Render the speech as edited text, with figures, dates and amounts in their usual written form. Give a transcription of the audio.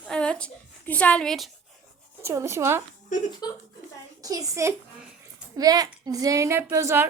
Evet. Güzel bir çalışma. Kesin. Ve Zeynep Yazar.